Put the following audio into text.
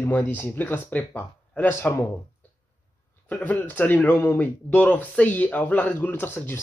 المهندسين في les classes prépa؟ علاش تحرموهم؟ في التعليم العمومي ظروف سيئه، وفي الآخر تقول له خصك تجيب.